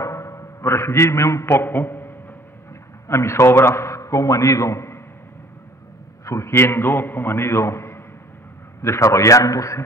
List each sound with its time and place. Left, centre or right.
0.0 s a sound: left
3.1 s a man's voice: left
6.2 s a man's voice: left